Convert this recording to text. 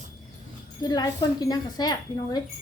กินหลายคนกินหยังก็แซ่บพี่น้องเอ้ย